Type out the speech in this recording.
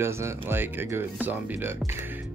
Doesn't like a good zombie duck?